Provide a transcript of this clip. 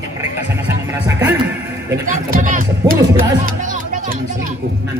Yang mereka sama-sama merasakan dengan angka pertama 10-11 dengan selingkuh.